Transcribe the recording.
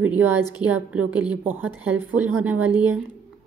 Video आज की आप लोगों के लिए बहुत हेल्पफुल होने वाली है।